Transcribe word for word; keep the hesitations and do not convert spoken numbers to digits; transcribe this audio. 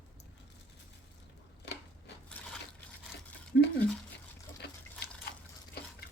음.